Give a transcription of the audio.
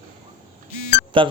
তার।